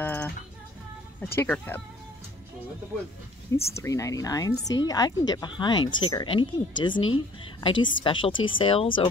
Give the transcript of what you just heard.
A Tigger cub. He's $3.99. See, I can get behind Tigger. Anything Disney. I do specialty sales.